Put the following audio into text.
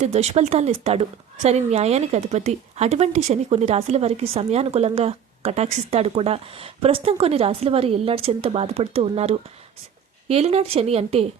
దుష్ఫలితాలను ఇస్తాడు. శని న్యాయానికి అధిపతి. అటువంటి శని కొన్ని రాశుల వారికి సమయానుకూలంగా కటాక్షిస్తాడు కూడా. ప్రస్తుతం కొన్ని రాశుల వారు ఏలినాటి శనితో బాధపడుతూ ఉన్నారు. ఏలినాటి శని అంటే